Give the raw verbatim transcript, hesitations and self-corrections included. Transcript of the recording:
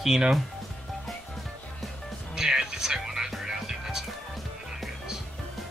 Kino. Yeah, it's like one hundred alley. That's a world, I guess.